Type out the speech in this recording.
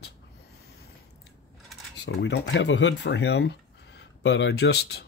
So we don't have a hood for him, but I just